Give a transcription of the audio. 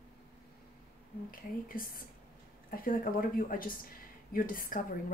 Okay, because I feel like a lot of you are just, you're discovering,